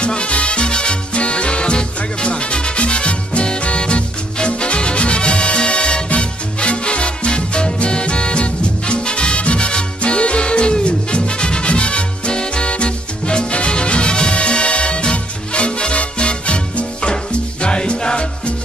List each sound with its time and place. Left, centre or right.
0.0 s music: left